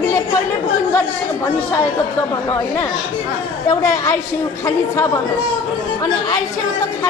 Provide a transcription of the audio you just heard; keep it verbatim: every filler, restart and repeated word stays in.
हामीले पहिले बुकिङ गरिसके भनिसकेको थियो भनौँ होइन, एउटा आइसियु खाली छ भनौँ, अनि आइसियु त खाली।